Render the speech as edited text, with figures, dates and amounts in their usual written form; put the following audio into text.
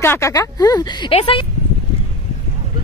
काका का ऐसा।